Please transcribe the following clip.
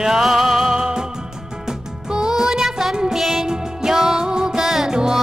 姑娘身边有个。